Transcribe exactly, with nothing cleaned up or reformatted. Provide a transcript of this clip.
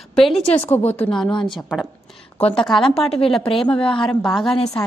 పెళ్లి చేసుకోబోతున్నాను అని చెప్పడం. కొంతకాలం పాటు వీళ్ల ప్రేమ వ్యవహారం బాగానే సాగింది.